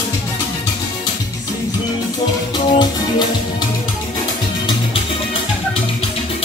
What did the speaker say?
Si je sens.